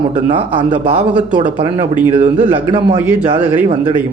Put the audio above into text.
மட்டும்தான் அந்த பாவகத்தோட பலன் அப்படிங்கிறது வந்து லக்னமாகிய ஜாதகரை வந்தடையும்.